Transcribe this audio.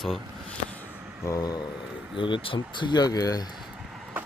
여기 참 특이하게.